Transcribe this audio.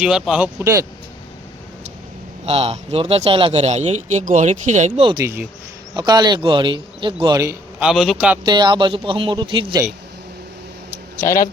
વાર પાહો ફૂટે જ. હા, જોરદાર ચાલ્યા કર્યા. એ એક ગોહળી થઈ જાય તો બહુ થઈ ગયું. હવે કાલે એક ગોહળી, એક ગોહળી, આ બધું કાપતે આ બાજુ પાછું મોટું થઈ જ જાય. ચાલ્યા.